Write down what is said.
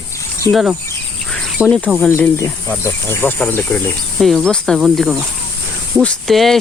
ধরো উনি থকাল দিল দিয়ে। বস্তা বন্দি করে নেই। এই বস্তায় বন্দি করো উস্তে।